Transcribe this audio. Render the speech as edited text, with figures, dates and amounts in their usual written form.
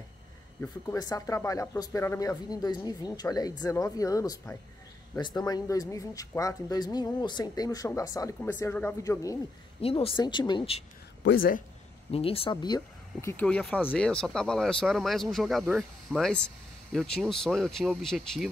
Eu fui começar a trabalhar, prosperar na minha vida em 2020. Olha aí, 19 anos, pai. Nós estamos aí em 2024. Em 2001 eu sentei no chão da sala e comecei a jogar videogame inocentemente. Pois é, ninguém sabia o que que eu ia fazer, eu só tava lá, eu só era mais um jogador. Mas eu tinha um sonho, eu tinha um objetivo.